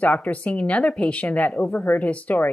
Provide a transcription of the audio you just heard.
Doctor seeing another patient that overheard his story.